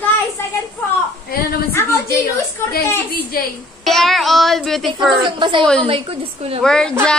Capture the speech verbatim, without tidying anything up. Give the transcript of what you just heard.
Guys, second po. Ayan na naman si D J. Ako si Luis Cortez. Si D J. We are all beautiful. Basa yung kamay ko, Diyos ko na. We're just